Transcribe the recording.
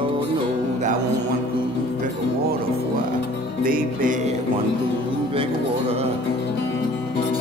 Lord knows I want one cool drink of water for I, baby, one cool drink of water.